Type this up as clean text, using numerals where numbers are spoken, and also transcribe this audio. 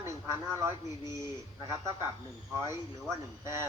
1,500 PV นะครับเท่ากับ1 point หรือว่า 1 แต้ม